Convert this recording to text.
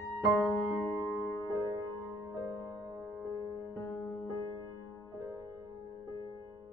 (no speech)